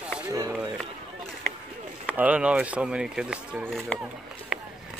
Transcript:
So like, I don't know, there's so many kids today though.